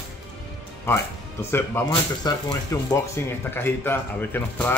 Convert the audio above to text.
Entonces vamos a empezar con este unboxing, esta cajita, a ver qué nos trae.